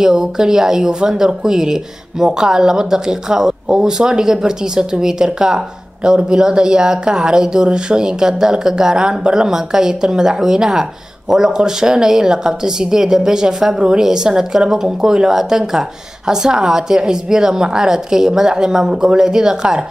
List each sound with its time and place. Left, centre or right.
0.0 s speech: centre